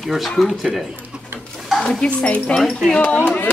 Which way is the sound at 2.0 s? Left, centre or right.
Left.